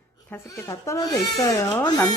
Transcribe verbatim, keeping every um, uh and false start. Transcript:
다섯 개 다 떨어져 있어요. 남